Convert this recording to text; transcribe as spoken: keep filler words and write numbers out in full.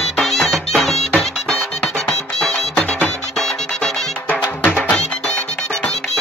(no speech)